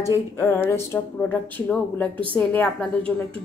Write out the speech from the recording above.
যে rest of product ছিল ওগুলো একটু সেলে আপনাদের জন্য একটু।